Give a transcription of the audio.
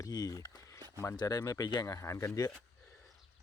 ที่ มันจะได้ไม่ไปแย่งอาหารกันเยอะ